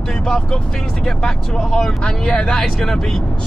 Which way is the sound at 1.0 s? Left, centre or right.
Left.